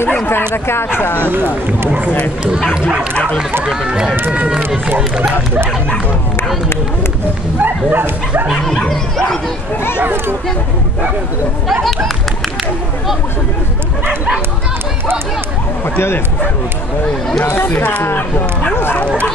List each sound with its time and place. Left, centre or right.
1.3 s speech: right
3.6 s speech: centre
7.5 s speech: right
8.6 s speech: centre
17.6 s speech: left